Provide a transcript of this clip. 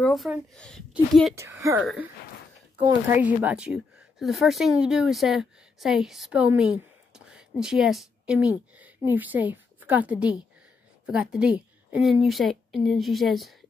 Girlfriend to get her going crazy about you. So the first thing you do is say, spell me. And she asks, M-E. And you say, forgot the D. Forgot the D. And then you say, and then she says,